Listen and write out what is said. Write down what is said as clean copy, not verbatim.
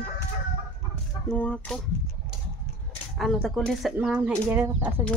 ᱱᱚᱣᱟ ᱠᱚ᱾ ᱟᱨ ᱱᱚᱛᱮ ᱠᱩᱞᱦᱤ ᱥᱮᱫ ᱢᱟᱲᱟᱝ ᱱᱟᱦᱟᱜ ᱤᱧ ᱡᱮᱨᱮᱲ ᱠᱟᱜᱼᱟ ᱥᱮ᱾